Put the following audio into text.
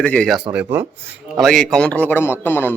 అయితే చేసేస్తాం రేపు. అలాగే ఈ కౌంటర్లు కూడా మొత్తం మనం.